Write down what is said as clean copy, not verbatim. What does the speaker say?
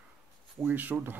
We should